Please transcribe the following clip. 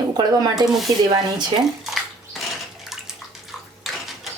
ઉકળવા માટે મૂકી દેવાની છે.